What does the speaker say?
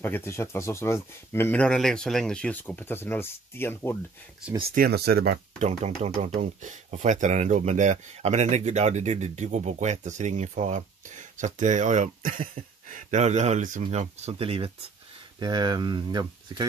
Spagetti köttfärssås. Men nu har den legat så länge i kylskåpet att den är stenhård. Det är som en sten och så är det bara dong, dong, dong, dong, dong. Jag får äta den ändå, men det, ja, men den är, ja, det går på att äta så det är ingen fara. Så att, ja. Det har liksom, ja, sånt är livet. Det, ja, så kan.